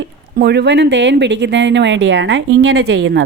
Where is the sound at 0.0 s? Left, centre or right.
Right.